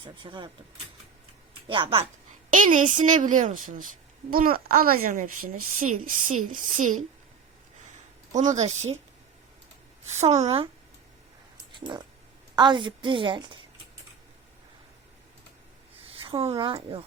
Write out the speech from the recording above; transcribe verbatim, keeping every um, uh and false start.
Şaka yaptım. Ya bak, en iyisi ne biliyor musunuz? Bunu alacağım, hepsini. Sil, sil, sil. Bunu da sil. Sonra şunu azıcık düzelt. Sonra yok.